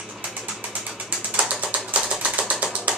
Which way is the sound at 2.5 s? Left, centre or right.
Right.